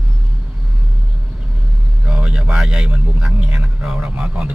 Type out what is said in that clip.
Rồi giờ 3 giây mình buông thắng nhẹ nè, rồi bắt đầu mở con.